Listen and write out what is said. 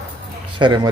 సరే మరి.